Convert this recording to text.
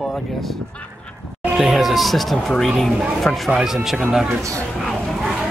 I guess. Jay has a system for eating French fries and chicken nuggets.